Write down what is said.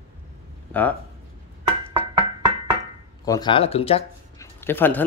Đó. Còn khá là cứng chắc. Cái phần thân.